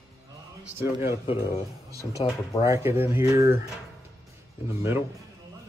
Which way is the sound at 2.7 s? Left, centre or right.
Centre.